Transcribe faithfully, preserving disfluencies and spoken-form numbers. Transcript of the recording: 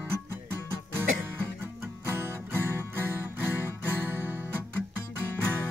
(no speech)